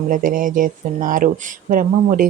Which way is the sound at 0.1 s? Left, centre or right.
Right.